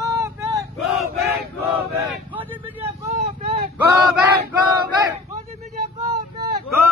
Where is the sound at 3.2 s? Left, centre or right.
Right.